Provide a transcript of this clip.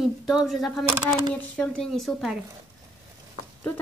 Dobrze, zapamiętałem miecz świątyni, super. Tutaj.